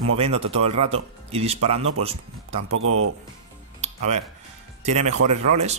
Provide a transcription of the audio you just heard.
Moviéndote todo el rato y disparando, pues tampoco... A ver, tiene mejores roles.